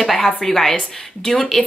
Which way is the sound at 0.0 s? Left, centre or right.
Centre.